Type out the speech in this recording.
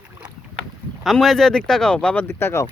আম্মু এই যে এদিক তাকাও, বাবার দিক তাকাও।